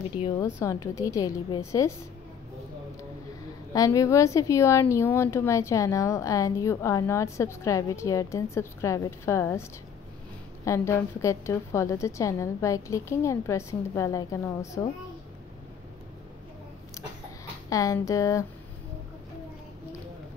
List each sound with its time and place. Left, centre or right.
0.6 s a woman's voice: centre
3.7 s a woman's voice: centre
17.6 s a woman's voice: centre